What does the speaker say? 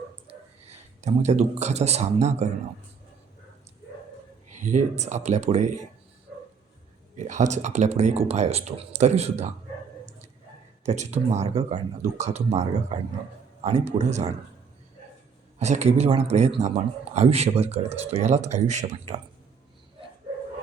त्यामुळे त्या दुःखाचा सामना करणं हाच आपल्यापुढे एक उपाय असतो. तरीसुद्धा त्याच्यातून मार्ग काढणं, दुःखातून मार्ग काढणं आणि पुढं जाणं असा केविलवाणा प्रयत्न आपण आयुष्यभर करत असतो. यालाच आयुष्य म्हणतात.